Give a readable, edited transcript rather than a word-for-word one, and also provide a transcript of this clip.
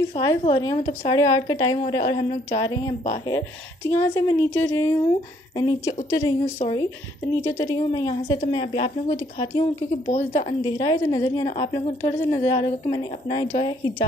5 हो रहे हैं, मतलब 8:30 का टाइम हो रहा है और हम लोग जा रहे हैं बाहर। तो यहाँ से मैं नीचे रही हूँ, नीचे उतर रही हूँ, सॉरी, तो नीचे उतर रही हूँ मैं यहाँ से। तो मैं अभी आप लोगों को दिखाती हूँ क्योंकि बहुत ज़्यादा अंधेरा है तो नज़र नहीं आना। आप लोगों को थोड़ा सा नज़र आ रहा होगा कि मैंने अपना जो है हिजाब।